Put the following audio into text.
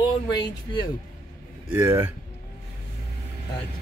Long range view. Yeah. That's